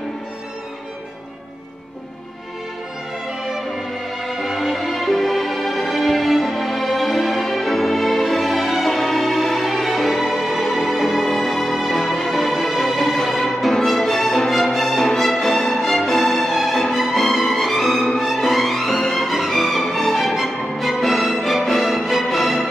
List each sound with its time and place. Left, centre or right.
3.4 s music: centre